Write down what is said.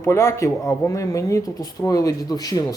Поляків, а вони мені тут устроїли дідовщину.